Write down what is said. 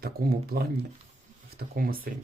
Такому плані, в такому сенсі.